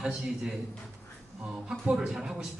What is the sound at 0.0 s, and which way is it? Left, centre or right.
Speech, centre.